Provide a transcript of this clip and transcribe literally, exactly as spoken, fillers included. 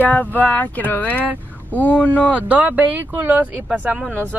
Ya va, quiero ver. Uno, dos vehículos y pasamos nosotros.